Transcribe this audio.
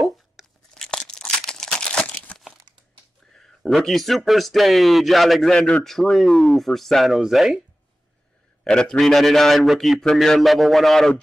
Rookie Super Stage, Alexander True for San Jose. At a 399 rookie premier level 1 auto,